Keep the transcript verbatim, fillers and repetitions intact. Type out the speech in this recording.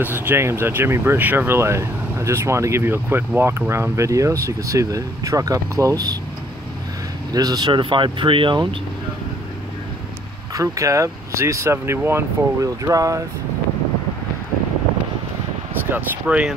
This is James at Jimmy Britt Chevrolet. I just wanted to give you a quick walk around video so you can see the truck up close. It is a certified pre-owned crew cab Z seventy-one four-wheel drive. It's got spray